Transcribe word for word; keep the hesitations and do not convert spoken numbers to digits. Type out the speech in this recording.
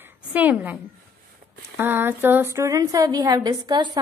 Same line. Uh, so students, uh, we have discussed.